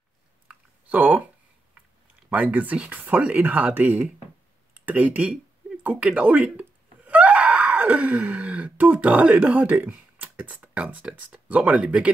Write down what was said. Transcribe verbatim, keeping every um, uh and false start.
So, mein Gesicht voll in H D. Dreht die, guck genau hin. Total in H D. Jetzt, ernst jetzt. So, meine Lieben, wir gehen.